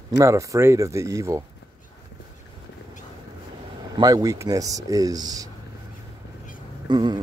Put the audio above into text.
I'm not afraid of the evil. My weakness is